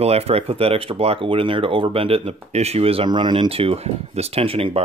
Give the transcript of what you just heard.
After I put that extra block of wood in there to overbend it, and the issue is I'm running into this tensioning bar.